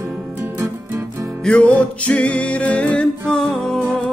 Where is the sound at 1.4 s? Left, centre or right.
Centre.